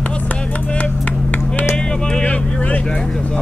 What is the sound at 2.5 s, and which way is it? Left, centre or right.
Vehicle, left.